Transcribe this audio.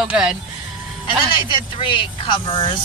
Good. And then I did 3 covers.